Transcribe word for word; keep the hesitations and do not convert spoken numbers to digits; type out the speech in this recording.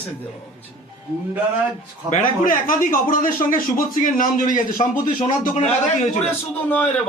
দেওয়া হচ্ছে। গুন্ডারাজ। ব্যারাকপুরে একাধিক অপরাধের সঙ্গে সুবোধ সিং এর নাম জড়িয়ে গেছে। সম্প্রতি সোনার দোকানে ডাকাতি হয়েছিল। ব্যারাকপুরে শুধু নয় রে।